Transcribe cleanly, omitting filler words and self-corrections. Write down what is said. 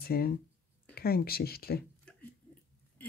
Erzählen, kein Gschichtle.